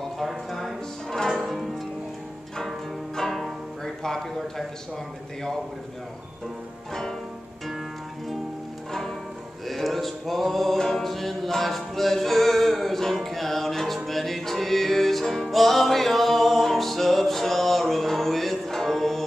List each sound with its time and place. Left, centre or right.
0.2 s music: centre
3.2 s music: centre
3.8 s a sound: centre
6.9 s music: centre
9.7 s music: centre